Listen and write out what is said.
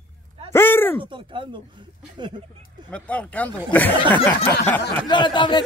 ¡Firme! Me está ahorcando. No, está.